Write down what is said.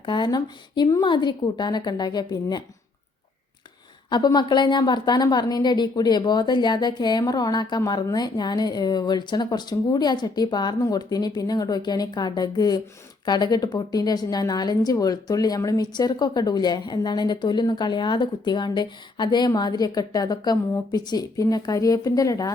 കാരണം ഇമ്മാതിരി കൂട്ടാനൊക്കെ ഉണ്ടാക്കിയാൽ പിന്നെ. അപ്പോൾ മക്കളെ, ഞാൻ വർത്താനം പറഞ്ഞതിന്റെ അടിയിൽ കൂടി ബോധമില്ലാതെ ക്യാമറ ഓണാക്കാൻ മറന്ന് ഞാൻ വെളിച്ചെണ്ണ കുറച്ചും കൂടി ആ ചട്ടി പാർന്നും കൊടുത്തിന്. പിന്നെ അങ്ങോട്ട് നോക്കിയാണെങ്കിൽ കടകിട്ട് പൊട്ടീന്റെ ശേഷം ഞാൻ 4-5 വെളുത്തുള്ളി നമ്മൾ മിച്ചർക്കൊക്കെ ഇടൂലേ, എന്താണ് അതിന്റെ തൊലിയൊന്നും കളയാതെ കുത്തിക്കാണ്ട് അതേമാതിരിയൊക്കെ ഇട്ട് അതൊക്കെ മൂപ്പിച്ച് പിന്നെ കരിവേപ്പിന്റെ ഇടാൻ.